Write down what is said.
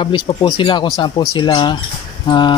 Publish pa po sila kung saan po sila.